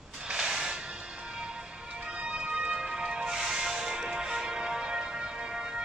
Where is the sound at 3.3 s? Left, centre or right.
Centre.